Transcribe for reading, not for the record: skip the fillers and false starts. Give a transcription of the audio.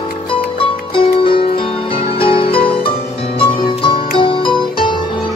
(no speech)